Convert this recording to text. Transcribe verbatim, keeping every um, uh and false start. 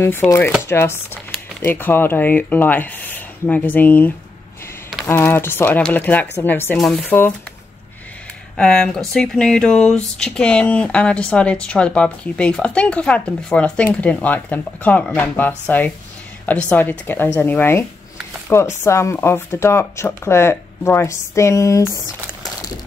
For it's just the Ocado Life magazine. I uh, just thought I'd have a look at that because I've never seen one before. Um, got super noodles, chicken, and I decided to try the barbecue beef. I think I've had them before and I think I didn't like them, but I can't remember, so I decided to get those anyway. Got some of the dark chocolate rice thins.